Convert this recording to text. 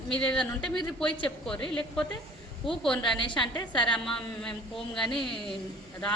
మీది ఏదైనా ఉంటే మీరు పోయి చెప్పుకోర్రి, లేకపోతే ఊకోండి అనేసి అంటే, సరే అమ్మ మేము పోము కానీ రా.